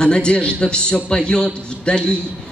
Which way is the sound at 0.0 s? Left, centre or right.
Centre.